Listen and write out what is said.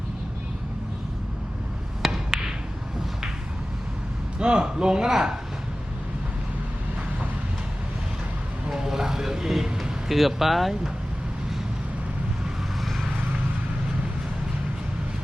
เออลงแล้วน่ะ โอ้หลังเหลืองอีก เกือบไป